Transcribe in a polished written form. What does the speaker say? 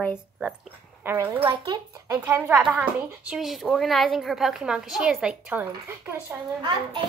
Always love you. I really like it. And Tam's right behind me. She was just organizing her Pokemon because she has like tons. Can I show them?